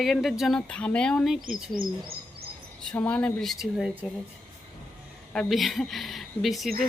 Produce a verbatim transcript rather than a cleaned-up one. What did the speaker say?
সেকেন্ডের জন্য থামেও নেই, কিছুই নেই, সমানে বৃষ্টি হয়ে চলেছে। আর বৃষ্টিতে।